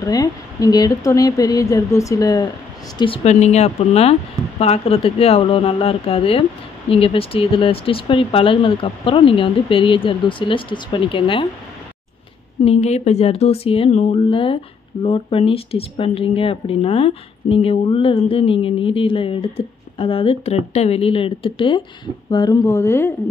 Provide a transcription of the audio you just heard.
நீங்கள் எடுத்தோடனே பெரிய ஜர்தோசியில் ஸ்டிச் பண்ணீங்க அப்படின்னா பார்க்குறதுக்கு அவ்வளோ நல்லா இருக்காது. நீங்கள் ஃபஸ்ட்டு இதில் ஸ்டிச் பண்ணி பழகுனதுக்கப்புறம் நீங்கள் வந்து பெரிய ஜர்தோசியில் ஸ்டிச் பண்ணிக்கோங்க. நீங்கள் இப்போ ஜர்தோசியை நூலில் லோட் பண்ணி ஸ்டிச் பண்ணுறீங்க அப்படின்னா நீங்கள் உள்ளேருந்து நீங்கள் நீடியில் எடுத்து, அதாவது த்ரெட்டை வெளியில் எடுத்துகிட்டு வரும்போது.